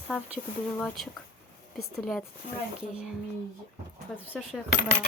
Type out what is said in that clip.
Савчик, брелочок, пістолет такий. От все, що я купила.